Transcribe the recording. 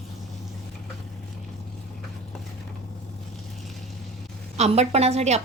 आंबटपणासाठी.